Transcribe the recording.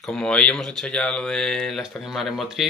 Como hoy hemos hecho ya lo de la estación Maremotriz,